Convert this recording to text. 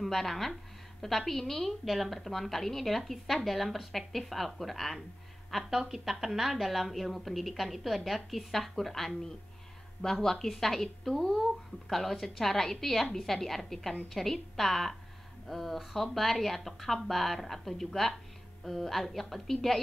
Sembarangan. Tetapi ini dalam pertemuan kali ini adalah kisah dalam perspektif Al-Quran, atau kita kenal dalam ilmu pendidikan itu ada kisah Qurani. Bahwa kisah itu kalau secara itu ya bisa diartikan cerita, khobar ya atau kabar, atau juga al-iqtida.